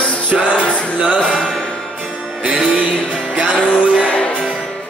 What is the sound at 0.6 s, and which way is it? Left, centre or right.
Music, left.